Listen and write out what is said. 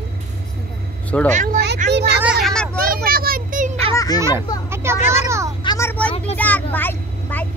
ছোট। আমার বড় বোন তিনটা। তিনটা। একটা বড়, আমার বোন দুইটা আর ভাই।